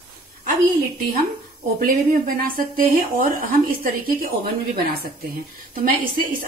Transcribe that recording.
अब ये लिट्टी हम ओपले में भी बना सकते हैं और हम इस तरीके के ओवन में भी बना सकते हैं। तो मैं इसे इस